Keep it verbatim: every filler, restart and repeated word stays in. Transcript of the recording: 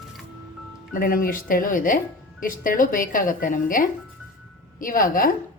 ನೋಡಿ, ನಮ್ಗೆ ಇಷ್ಟು ತೆಳು ಇದೆ. ಇಷ್ಟು ತೆಳು ಬೇಕಾಗತ್ತೆ ನಮಗೆ. ಇವಾಗ.